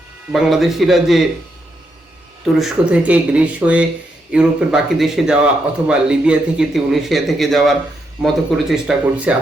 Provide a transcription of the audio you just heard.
বাংলাদেশিরা যে তুরস্ক থেকে গ্রিস হয়ে ইউরোপের বাকি দেশে যাওয়া অথবা লিবিয়া থেকে তিউনিসিয়া থেকে যাওয়ার মতো করে চেষ্টা করছে।